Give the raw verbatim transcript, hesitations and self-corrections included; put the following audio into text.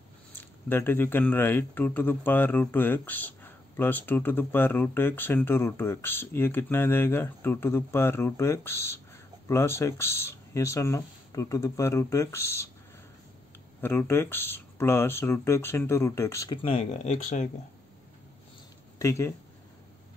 That is, you can write two to the power root x plus two to the power root x into root x. ये कितना आ जाएगा? Two to the power root x plus x, yes or no? Two to the power root x root x plus root x into root x कितना आएगा? X आएगा, ठीक है।